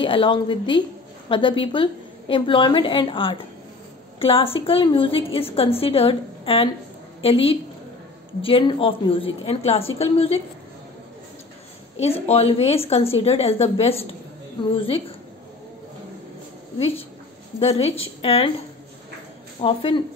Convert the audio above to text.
Along with the other people. Employment and art. Classical music is considered an elite genre of music, and classical music is always considered as the best music which the rich and often.